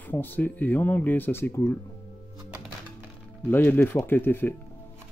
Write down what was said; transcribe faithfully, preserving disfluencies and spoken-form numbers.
Français et en anglais, ça c'est cool. Là, il y a de l'effort qui a été fait.